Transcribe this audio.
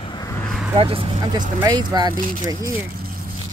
But I'm just amazed by these right here.